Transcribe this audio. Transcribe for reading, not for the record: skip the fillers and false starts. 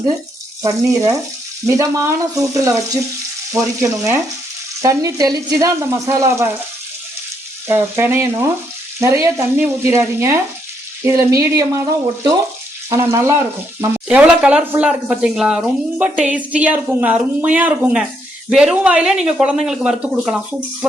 வந்து பன்னீரை மிதமான சூட்டில் வச்சு பொரிக்கணுங்க. தண்ணி தெளித்து தான் அந்த மசாலாவை பிணையணும். நிறைய தண்ணி ஊற்றிடாதீங்க. இதில் மீடியமாக தான் ஒட்டும், ஆனால் நல்லாயிருக்கும். நம்ம எவ்வளோ கலர்ஃபுல்லாக இருக்குது பார்த்தீங்களா? ரொம்ப டேஸ்டியாக இருக்குங்க, அருமையாக இருக்குங்க. வெறும் வாயிலே நீங்கள் குழந்தைங்களுக்கு வறுத்து கொடுக்கலாம். சூப்பர்.